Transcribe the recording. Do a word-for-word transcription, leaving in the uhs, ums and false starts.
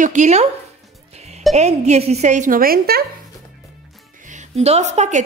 Kilo en dieciséis noventa. Dos paquetes.